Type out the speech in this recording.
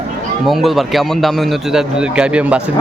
মঙ্গলবার। কেমন দামে উন্নত জাতের দুধের গাভী এবং বাছুর।